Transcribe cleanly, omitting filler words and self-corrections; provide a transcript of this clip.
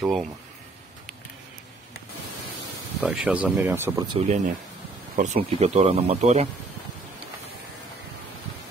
Килоома. Так, сейчас замеряем сопротивление форсунки, которая на моторе.